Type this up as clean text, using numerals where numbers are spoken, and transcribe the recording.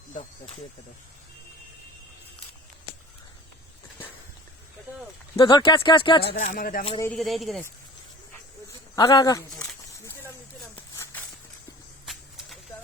দাও, একটা দাও। দে, ধর, catch catch catch. আমাকে দে, আমাকে দে, এইদিকে দে, এইদিকে দে। আগা আগা।